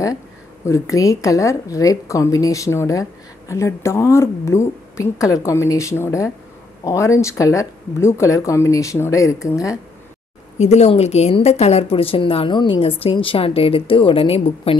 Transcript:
ஒரு grey colour red காம்பினேஷனோட, நல்ல dark blue pink colour காம்பினேஷனோட, orange colour blue colour காம்பினேஷனோட இருக்குங்க. இதில் உங்களுக்கு எந்த கலர் பிடிச்சிருந்தாலும் நீங்கள் ஸ்க்ரீன்ஷாட் எடுத்து உடனே புக் பண்ணி.